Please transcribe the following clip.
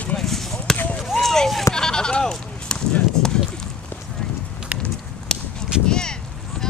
Go.